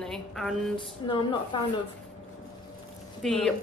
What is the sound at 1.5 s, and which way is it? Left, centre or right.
Speech, centre.